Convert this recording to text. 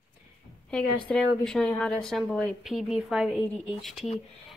Hey guys, today I will be showing you how to assemble a PB580HT.